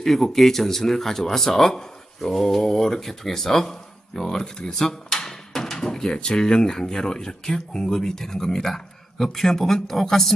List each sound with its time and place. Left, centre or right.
0.0 s speech: centre